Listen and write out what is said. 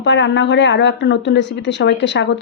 রান্নাঘরে আরও একটা নতুন রেসিপিতে সবাইকে স্বাগত।